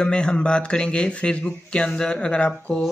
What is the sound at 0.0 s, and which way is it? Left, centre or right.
Speech, centre.